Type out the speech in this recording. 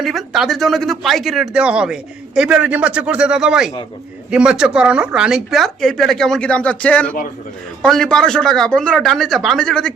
নেবেন তাদের জন্য কিন্তু পাইকারি রেট দেওয়া হবে। এই পেয়ারে ডিম বাচ্চা করছে দাদা ভাই? হ্যাঁ, করছে। ডিম বাচ্চা করানো রানিং পেয়ার। এই পেয়ারটা কেমন কি দাম চাচ্ছেন? 1200 টাকা। অনলি 1200 টাকা। বন্ধুরা, ডানে বামে যেটা।